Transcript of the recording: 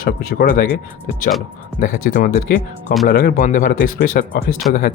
সব কিছু করে থাকে। তো চলো দেখাচ্ছি তোমাদেরকে কমলা রঙের বন্দে ভারত এক্সপ্রেস আর অফিসটাও দেখাচ্ছি।